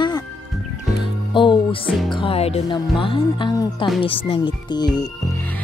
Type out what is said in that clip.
Oh, si Cardo naman ang tamis ng ngiti.